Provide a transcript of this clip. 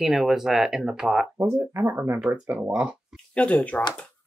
Was in the pot. Was it? I don't remember. It's been a while. You'll do a drop.